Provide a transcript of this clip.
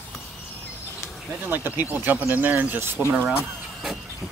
Imagine like the people jumping in there and just swimming around.